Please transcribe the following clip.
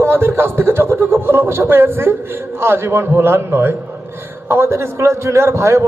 তোমাদের কাছ থেকে যতটুকু ভালোবাসা পেয়েছি আজীবন ভোলার নয়। আমাদের স্কুলের জুনিয়র ভাই।